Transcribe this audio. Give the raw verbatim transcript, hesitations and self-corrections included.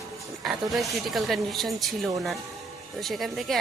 এতটাই critical condition ছিল ওনার। তো সেখান থেকে।